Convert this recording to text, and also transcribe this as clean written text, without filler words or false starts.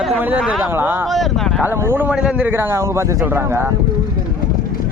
10 மணிலேருந்து இருக்காங்களா? காலைல 3 மணிலேருந்து இருக்கிறாங்க அவங்க பார்த்து சொல்கிறாங்க.